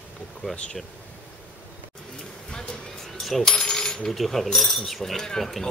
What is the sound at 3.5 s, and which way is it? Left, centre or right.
Coin, centre.